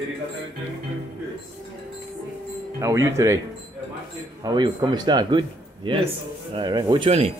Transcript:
How are you today? How are you? Como está? Good? Yes. All right. What's your name?